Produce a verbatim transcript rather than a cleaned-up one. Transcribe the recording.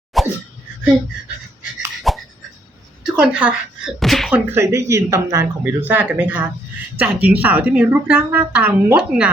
ทุกคนคะ ทุกคนเคยได้ยินตำนานของเมดูซ่ากันไหมคะ จากหญิงสาวที่มีรูปร่างหน้าตางดงาม